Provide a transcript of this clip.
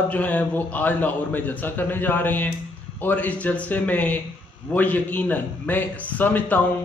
जो हैं वो आज लाहौर में जलसा करने जा रहे हैं और इस जलसे में वो यकीनन मैं समझता हूँ।